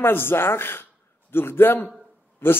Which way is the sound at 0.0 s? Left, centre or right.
Left.